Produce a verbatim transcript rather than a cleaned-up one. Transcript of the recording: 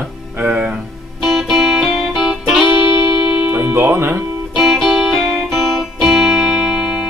É... Tá em dó, né?